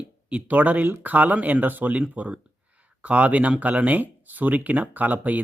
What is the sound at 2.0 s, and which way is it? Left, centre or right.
Speech, right.